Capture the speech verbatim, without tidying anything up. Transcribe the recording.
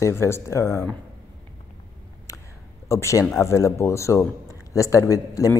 Safest um, option available. So let's start with, let me.